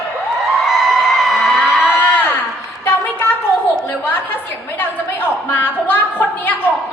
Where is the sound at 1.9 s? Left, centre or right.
Left.